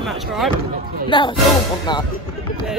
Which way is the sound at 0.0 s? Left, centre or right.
Centre.